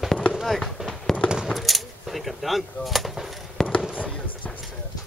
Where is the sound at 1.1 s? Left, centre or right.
Left.